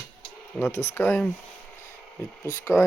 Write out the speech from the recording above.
Натискаємо, відпускаємо.